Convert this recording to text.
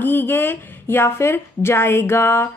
या फिर जाएगा।